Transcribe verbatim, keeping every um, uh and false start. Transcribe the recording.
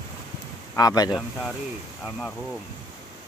Apa itu? Jamsari almarhum.